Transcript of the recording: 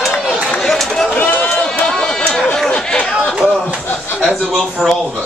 As it will for all of us.